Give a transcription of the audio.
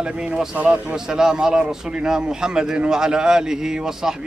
Alemin ve salatu ve selam ala Resulina Muhammedin ve ala alihi ve sahbihi.